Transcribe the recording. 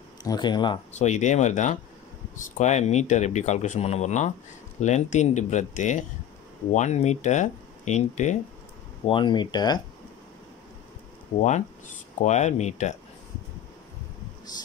ஓகேங்களா? ஸோ இதே மாதிரி தான் ஸ்கொயர் மீட்டர் எப்படி கால்குலேஷன் பண்ண போகிறோம்னா, length into breadth 1 metre into 1 metre 1 square metre.